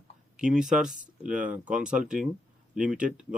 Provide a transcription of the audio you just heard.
কিমিসার্স consulting limited.